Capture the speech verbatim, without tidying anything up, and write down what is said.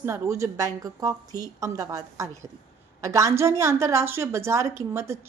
રોજ બેંગકોકથી અમદાવાદ આવી હતી. આ ગાંજાની આંતરરાષ્ટ્રીય બજાર કિંમત.